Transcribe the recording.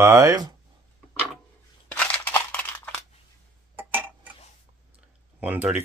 135.